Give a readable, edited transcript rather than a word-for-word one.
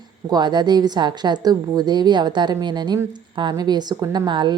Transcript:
గోదాదేవి సాక్షాత్తు భూదేవి అవతారమేనని ఆమె వేసుకున్న మాల.